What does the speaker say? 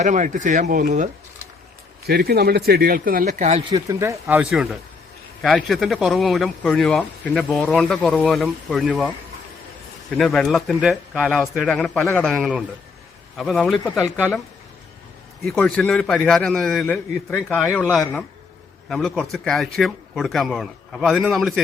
പരിഹാരമായിട്ട് ചെയ്യാൻ പോകുന്നത്, ശരിക്കും നമ്മുടെ ചെടികൾക്ക് നല്ല കാൽഷ്യത്തിൻ്റെ ആവശ്യമുണ്ട്. കാൽഷ്യത്തിൻ്റെ കുറവ് മൂലം കൊഴിഞ്ഞു പോകാം, പിന്നെ ബോറോണിൻ്റെ കുറവ് മൂലം കൊഴിഞ്ഞു പോകാം, പിന്നെ വെള്ളത്തിൻ്റെ കാലാവസ്ഥയുടെ, അങ്ങനെ പല ഘടകങ്ങളുമുണ്ട്. അപ്പോൾ നമ്മളിപ്പോൾ തൽക്കാലം ഈ കൊഴിച്ചിലിന് ഒരു പരിഹാരം എന്ന നിലയിൽ ഇത്രയും കായുള്ള കാരണം നമ്മൾ കുറച്ച് കാൽഷ്യം കൊടുക്കാൻ പോവാണ്. അപ്പോൾ അതിന് നമ്മൾ